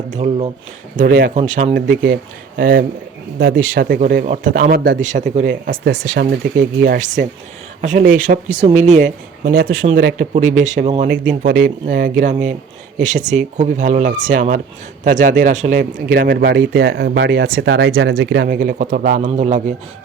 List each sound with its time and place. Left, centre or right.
0.2 s speech: right
0.9 s speech: right
11.1 s speech: right